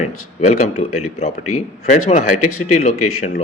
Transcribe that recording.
Friends, welcome to Eli Property. Friends, మన hitech city లొకేషన్లో.